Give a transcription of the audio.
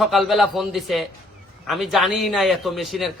সকালবেলা ফোন দিছে, আমি জানি না এত মেশিনের।